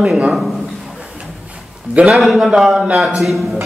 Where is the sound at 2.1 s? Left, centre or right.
Centre.